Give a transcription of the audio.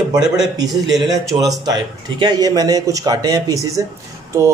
बड़े बड़े पीसेस ले लेना है, चौरस टाइप, ठीक है। ये मैंने कुछ काटे हैं पीसेस, तो।